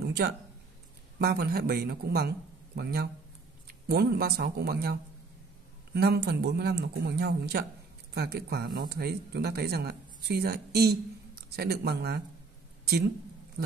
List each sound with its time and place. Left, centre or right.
0.0 s a sound: right
1.2 s speech: right
5.9 s speech: right